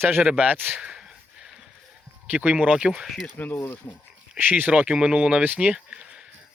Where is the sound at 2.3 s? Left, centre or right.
Right.